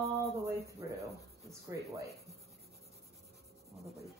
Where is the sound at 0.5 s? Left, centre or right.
Centre.